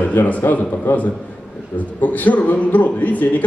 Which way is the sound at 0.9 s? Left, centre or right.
Left.